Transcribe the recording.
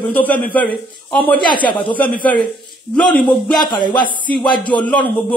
Obìnrin tó fẹ́ mi fẹ́re, ọmọdé àti àgbà tó fẹ́ mi fẹ́re. Lónìí mo gbé àkàrà yìí wá síwájú Ọlọ́run, mo gbé.